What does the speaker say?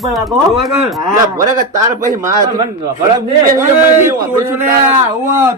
વાગો. આગળ. લે, ભરે કે તાર પછી માર. પણ મને ભલે દે. તોડશું લે, ઉવ્વ.